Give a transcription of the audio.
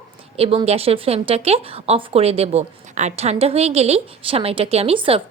এবং গ্যাসের ফ্লেমটাকে অফ করে দেব। আর ঠান্ডা হয়ে গেলেই সেমাইটাকে আমি সার্ভ।